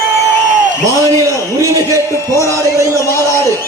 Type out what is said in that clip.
மாநில உரிமை கேட்டு போராடுகிற இந்த மாநாடு.